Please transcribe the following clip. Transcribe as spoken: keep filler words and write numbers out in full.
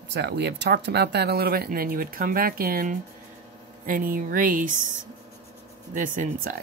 So we have talked about that a little bit, and then you would come back in and erase this inside.